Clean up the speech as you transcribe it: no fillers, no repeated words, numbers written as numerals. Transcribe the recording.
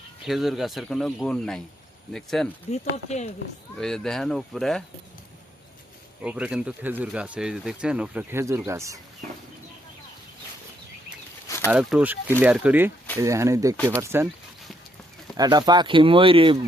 খেজুর গাছের কোনো গুণ নাই, দেখছেন? ভিতর খেয়ে গেছে। ওই যে দেখেন উপরে, উপরে কিন্তু খেজুর গাছ, এই যে দেখছেন উপরে খেজুর গাছ। আর একটু ক্লিয়ার করি, এই যে এখানে দেখতে পাচ্ছেন একটা পাখি ময়ূরী।